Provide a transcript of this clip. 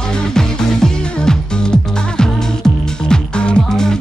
(no speech)